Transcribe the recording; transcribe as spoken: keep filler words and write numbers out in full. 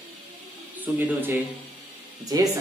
શું કીધું છે? જે.